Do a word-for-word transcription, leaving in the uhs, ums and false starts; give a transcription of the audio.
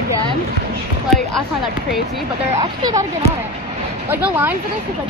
Again. Like, I find that crazy, but they're actually about to get on it. Like, the line for this is like